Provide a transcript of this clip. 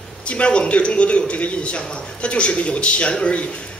基本上我们对中国都有这个印象啊，它就是个有钱而已。